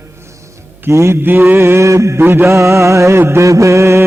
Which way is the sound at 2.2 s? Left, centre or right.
Right.